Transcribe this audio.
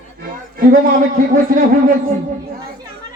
কি গো মা, আমি ঠিক বলছি না ভুল বলছি?